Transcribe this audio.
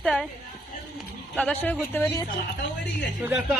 তাই দাদার সঙ্গে ঘুরতে বেরিয়েছি।